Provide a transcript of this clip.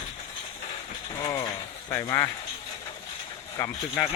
โอ้ ใส่มา กำศึกหนัก